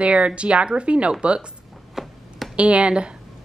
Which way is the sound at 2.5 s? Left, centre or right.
Right.